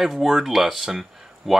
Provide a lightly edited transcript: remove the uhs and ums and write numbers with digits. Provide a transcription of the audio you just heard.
Word lesson.